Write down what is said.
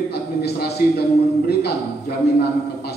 Administrasi dan memberikan jaminan kepastian.